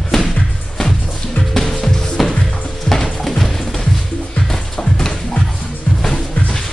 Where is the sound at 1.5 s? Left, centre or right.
Centre.